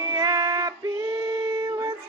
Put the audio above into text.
Happy once.